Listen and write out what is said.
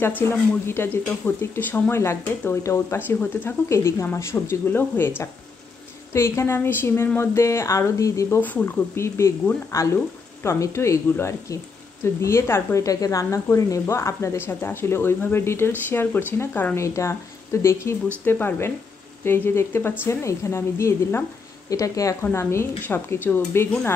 চাচ্ছিলাম মুরগিটা যেতে হতে একটু সময় লাগবে, তো এটা ওই পাশে হতে থাকুক, এদিকে আমার সবজিগুলো হয়ে যাক। তো এখানে আমি শিমের মধ্যে আরও দিয়ে দিব ফুলকপি, বেগুন, আলু, টমেটো এগুলো আর কি। তো দিয়ে তারপর এটাকে রান্না করে নেব। আপনাদের সাথে আসলে ওইভাবে ডিটেলস শেয়ার করছি না, কারণ এটা তো দেখেই বুঝতে পারবেন। তো এই যে দেখতে পাচ্ছেন এখানে আমি দিয়ে দিলাম এটাকে। এখন আমি সব কিছু বেগুন।